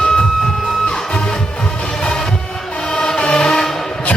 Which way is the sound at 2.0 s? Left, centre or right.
Left.